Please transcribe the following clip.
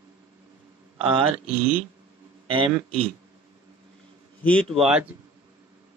Heat was.